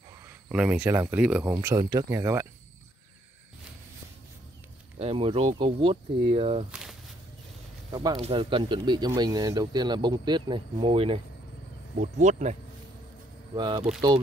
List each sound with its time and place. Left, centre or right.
0.2 s speech: centre
4.9 s speech: right
6.7 s a sound: centre
7.9 s speech: centre
13.6 s speech: centre